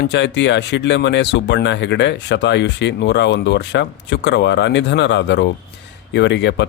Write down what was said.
ಪಂಚಾಯಿತಿಯ ಶಿಡ್ಲೆಮನೆ ಸುಬ್ಬಣ್ಣ ಹೆಗಡೆ ಶತಾಯುಷಿ 101 ವರ್ಷ ಶುಕ್ರವಾರ ನಿಧನರಾದರು. ಇವರಿಗೆ.